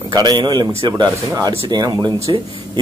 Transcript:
கடையணும், இல்லை மிக்சியில் போட்டு அரைச்சணும். அடிச்சிட்டிங்கன்னா முடிஞ்சு.